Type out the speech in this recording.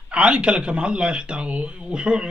Caay kale kama hadlayo xitaa oo wuxuu.